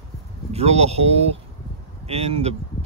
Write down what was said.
Drill a hole in the